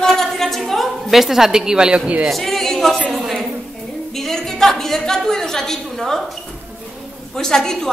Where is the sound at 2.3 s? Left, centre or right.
Centre.